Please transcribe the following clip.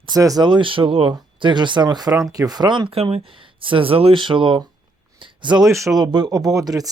Це залишило тих же самих франків франками, це залишило би ободриці.